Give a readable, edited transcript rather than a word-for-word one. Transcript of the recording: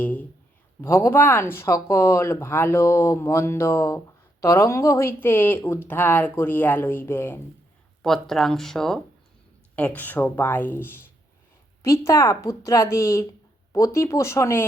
ভগবান সকল ভালো মন্দ তরঙ্গ হইতে উদ্ধার করিয়া লইবেন। পত্রাংশ 122। পিতা পুত্রাদির প্রতিপোষণে।